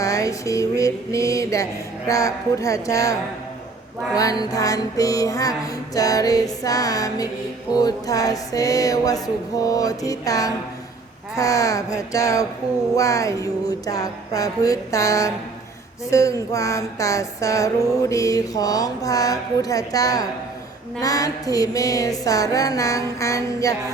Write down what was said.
ายชีวิตนี้แด่พระพุทธเจ้า วันทันตีหะจริสามิพุทธเสวสุโพธิตัง ข้าพระเจ้าผู้ไหว้อยู่จากประพฤติตาม ซึ่งความตรัสรู้ดีของพระพุทธเจ้า นัตถิเมสรณังอัญญ